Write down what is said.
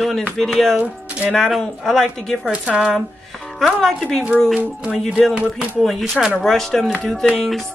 Doing this video, and I like to give her time. I don't like to be rude when you're dealing with people and you're trying to rush them to do things.